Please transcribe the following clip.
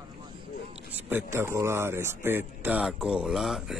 Spettacolare, spettacolare.